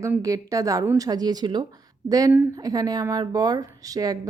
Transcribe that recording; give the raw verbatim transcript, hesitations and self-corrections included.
একদম গেটটা দারুণ সাজিয়েছিল। দেন এখানে আমার বর, সে একদম।